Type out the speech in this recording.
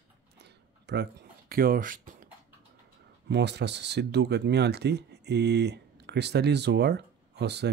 Pra, kjo është mostra se si duket mjalti i kristalizuar ose.